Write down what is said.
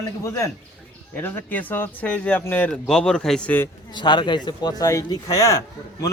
কি বুঝেন? এটা হচ্ছে কেঁচো, হচ্ছে যে আপনার গোবর খাইছে, সার খাইছে, পচা ইটি খায়া।